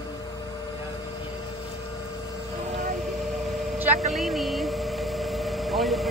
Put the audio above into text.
Jacqueline.